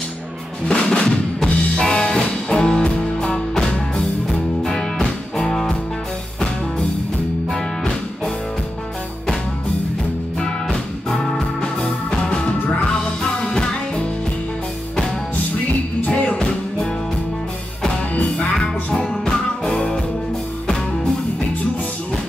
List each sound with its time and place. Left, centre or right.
0.7 s music: centre
10.4 s music: centre
16.2 s music: left
18.1 s music: left
18.9 s music: centre